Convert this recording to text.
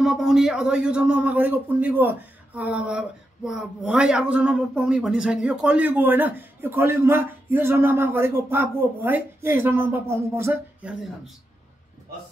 पाउने अथवा यो जन्ममा गरेको पुण्यको भोगाई अर्को जन्ममा पाउने भन्ने छैन। यो कलियुग हो होइन, यो कलियुगमा यो जन्ममा गरेको पापको भोगाई यही जन्ममा पाउनुपर्छ। हेर्दै जानुहोस्।